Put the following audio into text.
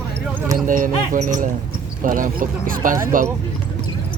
Ganda uniform nila. Parang SpongeBob.